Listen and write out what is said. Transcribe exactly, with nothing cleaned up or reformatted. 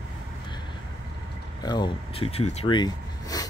L two two three.